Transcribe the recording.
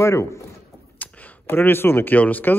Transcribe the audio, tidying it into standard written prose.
Про рисунок я уже сказал.